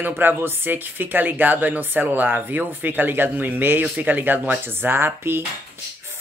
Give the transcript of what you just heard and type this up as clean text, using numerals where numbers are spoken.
Pra você que fica ligado aí no celular, viu? Fica ligado no e-mail, fica ligado no WhatsApp.